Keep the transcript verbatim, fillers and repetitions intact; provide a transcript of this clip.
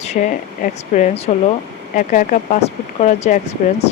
সে experience হলো একা একা পাসপোর্ট করার যে এক্সপিরিয়েন্স।